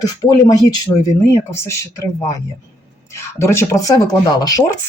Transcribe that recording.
В полі магічної війни, яка все ще триває. До речі, про це викладала шортс.